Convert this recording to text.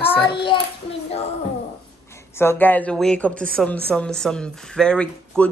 Oh yes, we know. So guys, we wake up to some very good.